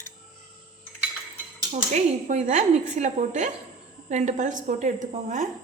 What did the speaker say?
Okay, இப்போ இதை மிக்சியில் போட்டு 2 பல்ஸ் போட்டு எடுத்துக்கோங்க.